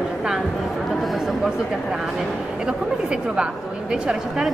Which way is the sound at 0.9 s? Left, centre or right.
Centre.